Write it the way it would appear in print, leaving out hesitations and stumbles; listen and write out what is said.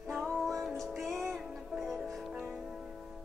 No one's been a better friend.